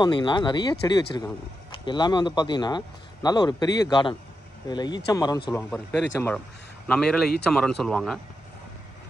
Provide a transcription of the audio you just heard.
வந்தீங்கன்னா நிறைய செடி வச்சுருக்காங்க. எல்லாமே வந்து பார்த்தீங்கன்னா நல்ல ஒரு பெரிய கார்டன். இதில் ஈச்ச மரம்னு சொல்லுவாங்க பாருங்கள், பேரீச்ச மரம். நம்ம ஏரியாவில் ஈச்ச மரம்னு சொல்லுவாங்க.